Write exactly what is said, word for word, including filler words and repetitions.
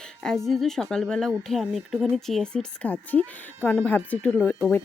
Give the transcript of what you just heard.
As usual সকালবেলা উঠে আমি একটুখানি চিয়া সিডস খাচ্ছি, কারণ ভাবছি একটু ওয়েট।